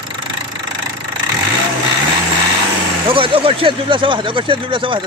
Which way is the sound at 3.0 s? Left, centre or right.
Centre.